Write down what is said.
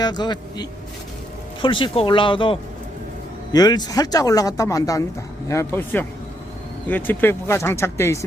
풀 싣고 올라와도 열 살짝 올라갔다 만답니다. 예, 보십시오. 이게 DPF가 장착되어 있습니다.